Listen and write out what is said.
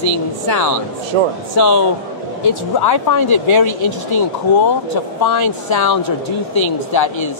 Sounds. Sure. So I find it very interesting and cool to find sounds or do things that is